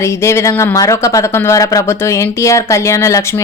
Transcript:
ఇదే విధంగా మరొక పథకం ద్వారా ప్రభుత్వం ఎన్టీఆర్ కళ్యాణ లక్ష్మి.